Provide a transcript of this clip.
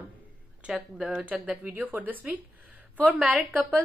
Check that video for this week. For married couple,